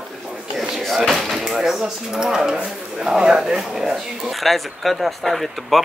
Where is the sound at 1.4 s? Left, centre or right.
Centre.